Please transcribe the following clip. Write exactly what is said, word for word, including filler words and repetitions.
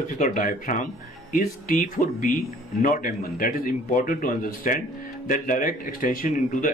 Surface of diaphragm is T four B, not M one. That is important to understand that direct extension into the